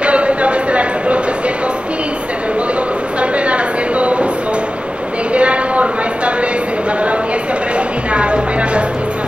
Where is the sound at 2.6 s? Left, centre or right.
Right.